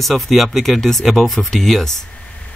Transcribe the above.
Of the applicant is above 50 years.